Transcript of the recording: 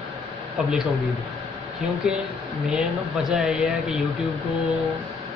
پبلک ہوندی، کیونکہ مین وجہ ایہہ ہے کہ یوٹیوب کو۔